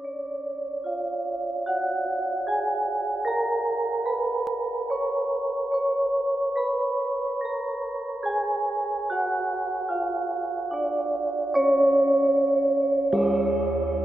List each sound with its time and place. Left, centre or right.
5.7 s music: centre
11.5 s music: centre
12.0 s singing bowl: centre
13.1 s music: centre